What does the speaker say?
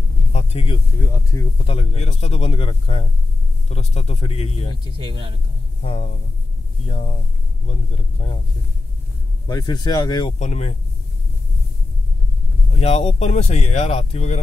हाथी की होती है, हाथी को पता लग जाए। ये रास्ता तो बंद कर रखा है, तो रास्ता तो फिर यही है। नीचे से ही बना रखा है। हाँ, यहाँ बंद कर रखा है यहाँ से। भाई फिर से आ गए ओपन में। यहाँ ओपन में सही है यार, हाथी वगैरह।